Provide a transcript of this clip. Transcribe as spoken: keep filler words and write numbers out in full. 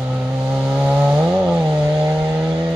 (no speech)